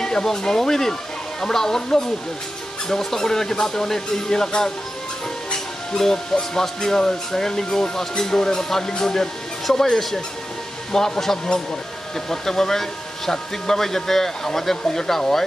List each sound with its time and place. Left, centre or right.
0.0 s speech: centre
6.5 s speech: centre